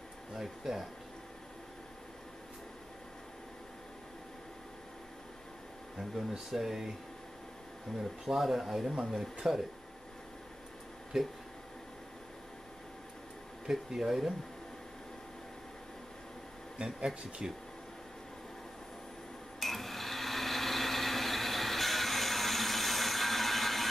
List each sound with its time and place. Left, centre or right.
0.3 s speech: centre
5.9 s speech: centre
8.0 s speech: centre
11.1 s speech: centre
13.7 s speech: centre
16.7 s speech: centre
19.6 s a sound: centre